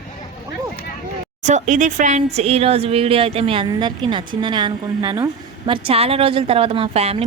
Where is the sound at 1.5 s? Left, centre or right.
Right.